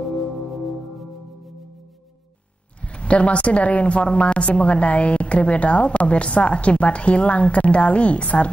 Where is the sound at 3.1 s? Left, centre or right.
Left.